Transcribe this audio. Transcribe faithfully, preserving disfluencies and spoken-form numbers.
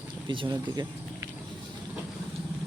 পিছনের দিকে।